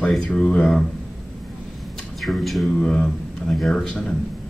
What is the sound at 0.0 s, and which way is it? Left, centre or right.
Speech, centre.